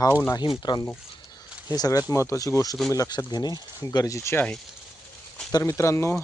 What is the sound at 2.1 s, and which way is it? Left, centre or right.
Speech, left.